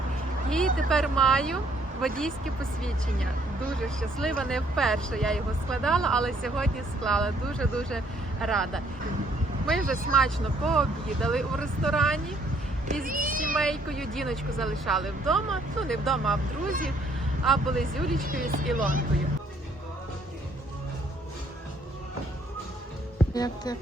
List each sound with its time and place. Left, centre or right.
0.5 s speech: centre
10.2 s speech: centre
12.9 s a child's voice: right
13.6 s speech: centre
16.6 s speech: right
17.4 s speech: centre
18.3 s speech: right
23.3 s speech: centre